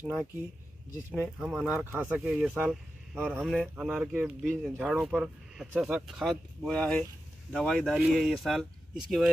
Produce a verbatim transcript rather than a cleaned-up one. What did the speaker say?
ना की जिसमें हम अनार खा सके ये साल। और हमने अनार के बीज झाड़ों पर अच्छा सा खाद बोया है, दवाई डाली है ये साल। इसकी वजह।